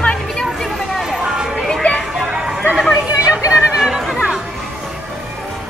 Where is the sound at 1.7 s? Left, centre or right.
Centre.